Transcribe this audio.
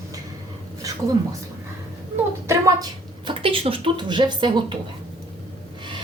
Вершковим маслом. Ну, от тримать. Фактично ж тут вже все готове.